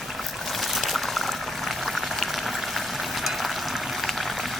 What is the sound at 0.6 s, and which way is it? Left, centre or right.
Boiling, centre.